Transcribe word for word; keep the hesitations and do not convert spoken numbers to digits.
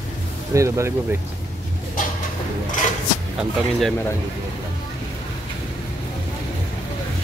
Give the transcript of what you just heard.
Ini dua belas ribu, Bri. Kantongin jahe merahnya.